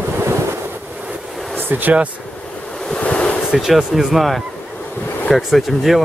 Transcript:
Сейчас не знаю, как с этим делом.